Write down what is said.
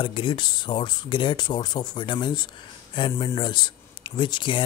Great source of vitamins and minerals which can.